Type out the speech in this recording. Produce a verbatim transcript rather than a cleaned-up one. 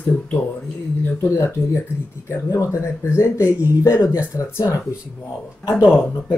Autori, gli autori della teoria critica, dobbiamo tenere presente il livello di astrazione a cui si muovono. Adorno, per